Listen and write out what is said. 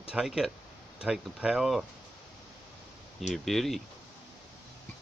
Take it. Take the power. You beauty.